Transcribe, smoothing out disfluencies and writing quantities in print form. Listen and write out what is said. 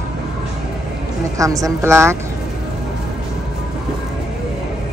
And it comes in black.